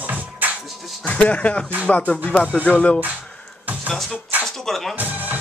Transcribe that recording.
You about to do a little. I still got it, man.